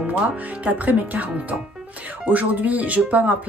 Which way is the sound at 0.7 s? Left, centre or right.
Right.